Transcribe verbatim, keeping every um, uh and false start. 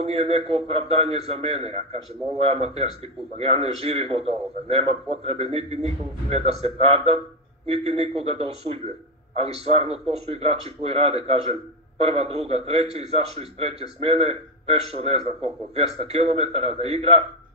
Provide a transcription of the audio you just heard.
Nije neko opravdanje za mene, ja kažem, ovo je amaterski fudbal, ja ne živim od ovoga, nemam potrebe niti nikome da se pravdam, niti nikoga da osuđujem, ali stvarno to su igrači koji rade, kažem, prva, druga, treća, izašao iz treće smene, prešao ne znam koliko, dvesta kilometara da igra.